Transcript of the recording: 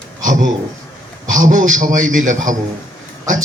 ভাবো, ভাবো, সবাই মিলে ভাবো। আজ।